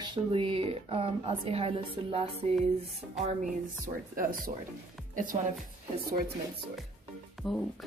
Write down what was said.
Actually, Atse Haile Selassie's army's sword. It's one of his swordsman's sword.